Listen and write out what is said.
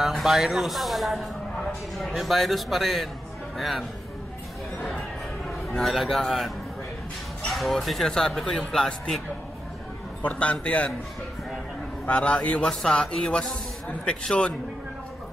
Ang virus. May virus pa rin. Ayan. Naalagaan. So, sinasabi ko yung plastic. Importante yan. Para iwas infection.